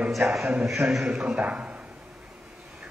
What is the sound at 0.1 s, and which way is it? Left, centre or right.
A man's voice, centre.